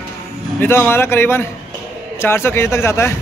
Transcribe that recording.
नहीं तो हमारा करीबन 400 केजी तक जाता है।